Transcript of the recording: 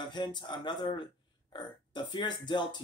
Hint, another, or the fierce Delty.